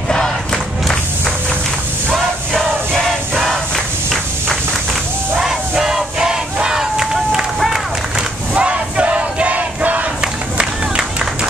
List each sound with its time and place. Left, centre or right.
2.0 s music: centre
5.4 s battle cry: centre
8.5 s battle cry: right
10.2 s music: centre